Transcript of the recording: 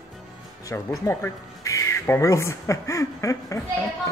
Сейчас будешь мокрый. Помылся.